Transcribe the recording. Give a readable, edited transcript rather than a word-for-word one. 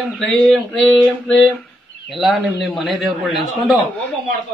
Cream cream cream ಎಲ್ಲ ನಿಮ್ಮ ನಿಮ್ಮ ಮನೆ ದೇವ್ರುಗಳು ನೆನ್ಸ್ಕೊಂಡು.